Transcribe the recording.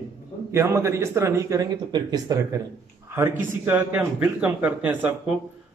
कि हम अगर इस तरह नहीं करेंगे तो फिर किस तरह करें। हर किसी का कि हम welcome करते हैं सबको।